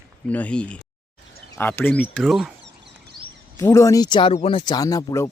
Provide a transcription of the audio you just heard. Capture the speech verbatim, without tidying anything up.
નહીં. આપણે મિત્રો પૂળોની ચાર ઉપરના ચારના પૂળા.